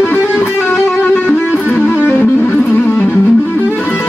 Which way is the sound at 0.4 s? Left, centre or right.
Left.